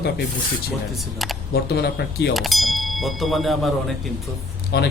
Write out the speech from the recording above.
আপনি ভর্তি ছিলেন? ভর্তি ছিলাম। বর্তমানে আপনার কি অবস্থা? বর্তমানে আমার অনেক ইমপ্রুভ। অনেক।